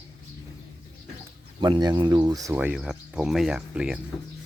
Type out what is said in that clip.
มันยังดูสวยอยู่ครับ ผมไม่อยากเปลี่ยน